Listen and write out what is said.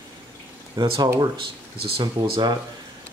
And that's how it works. It's as simple as that.